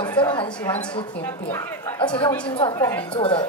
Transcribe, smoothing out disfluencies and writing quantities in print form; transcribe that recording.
我真的很喜欢吃甜点，而且用金钻凤梨做的。